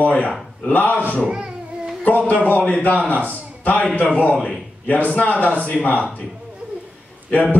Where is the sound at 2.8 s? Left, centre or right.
Left.